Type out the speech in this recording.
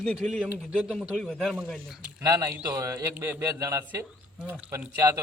ની થેલી એમ કીધું તો હું થોડી વધારે મંગાવી લઉં. ના ના, એ તો એક બે બે જ જણા જ છે. હા. પણ ચા તો.